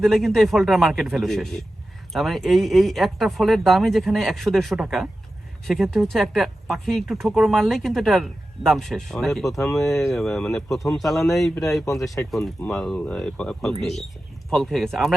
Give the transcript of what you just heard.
দিলে কিন্তু এই ফলটার মার্কেট ভ্যালু শেষ। তার মানে এই একটা ফলের দামই যেখানে 100-150 টাকা, সেক্ষেত্রে হচ্ছে একটা পাখি একটু ঠোকর মারলেই কিন্তু এটার দাম শেষ। আমাদের প্রথমে মানে প্রথম চালানেই প্রায় 50-60 মণ মাল ফল খেয়ে গেছে। ফল খেয়ে গেছে। আমরা।